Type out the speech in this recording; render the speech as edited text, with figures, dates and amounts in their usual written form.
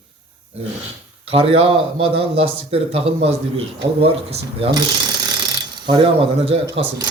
Kar yağmadan lastikleri takılmaz diye bir algı var. Kesinlikle yanlış. Kar yağmadan önce kasın.